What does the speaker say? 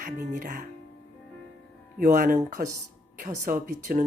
함이니라. 요한은 켜서 비추는.